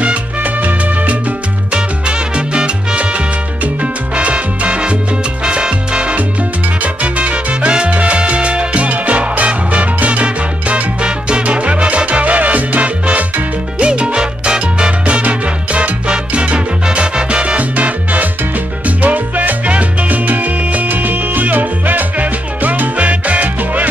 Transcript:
Agárralo otra vez. Yo sé que tú, yo sé que tú, yo sé que tú.